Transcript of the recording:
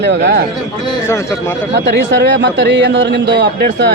ಇವಾಗ ಮತ್ತೆ ರೀಸರ್ವೆ ಮತ್ತೆ ಏನಾದ್ರು ನಿಮ್ದು ಅಪ್ಡೇಟ್ಸ್.